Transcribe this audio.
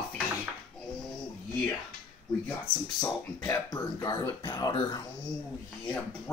Oh yeah. We got some salt and pepper and garlic powder. Oh yeah.